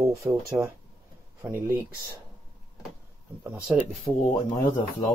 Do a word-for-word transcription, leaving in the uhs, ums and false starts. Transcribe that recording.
Oil filter for any leaks. And I've said it before in my other vlog.